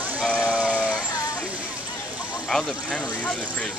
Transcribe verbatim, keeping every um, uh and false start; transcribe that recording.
Uh, out of the pen, we're usually pretty